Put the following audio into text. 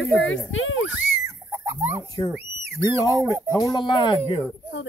First fish. I'm not sure. You hold it. Hold the line here. Hold it.